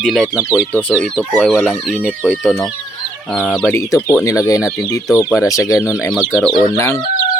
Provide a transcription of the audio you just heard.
Light lang po ito. So ito po ay walang init po ito, no. Bali ito po nilagay natin dito para sa ganun ay magkaroon ng